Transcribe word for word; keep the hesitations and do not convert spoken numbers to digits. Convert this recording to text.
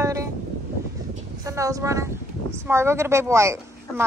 Is the nose running? Smart, go get a baby wipe. For my